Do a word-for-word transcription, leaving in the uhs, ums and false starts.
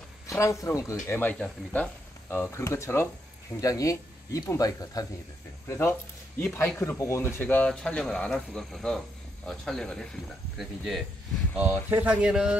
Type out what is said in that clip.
사랑스러운 그 애마 있지 않습니까? 어, 그런 것처럼 굉장히 이쁜 바이크가 탄생이 됐어요. 그래서 이 바이크를 보고 오늘 제가 촬영을 안 할 수가 없어서 어, 촬영을 했습니다. 그래서 이제 어, 세상에는.